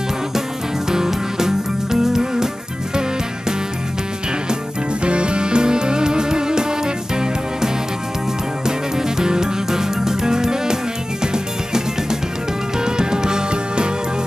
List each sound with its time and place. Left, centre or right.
0.8 s music: centre
5.0 s music: right
8.6 s music: right